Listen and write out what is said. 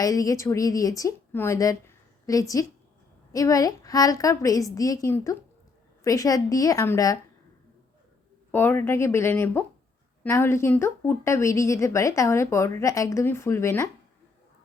চারিদিকে ছড়িয়ে দিয়েছি ময়দার লেচির। এবারে হালকা প্রেস দিয়ে কিন্তু প্রেশার দিয়ে আমরা পরোটাটাকে বেলে নেব, না হলে কিন্তু পুরটা বেরিয়ে যেতে পারে, তাহলে পরোটাটা একদমই ফুলবে না।